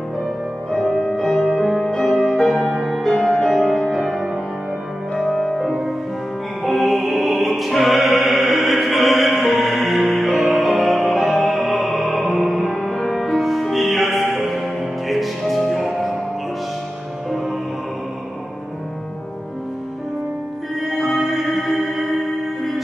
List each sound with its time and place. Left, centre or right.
0.9 s music: centre
12.7 s music: centre
20.8 s music: centre